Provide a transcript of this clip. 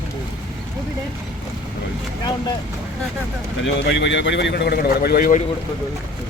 വഴി വഴി വഴി വഴി കൊണ്ട് കൊണ്ട് വഴി വഴി വഴി.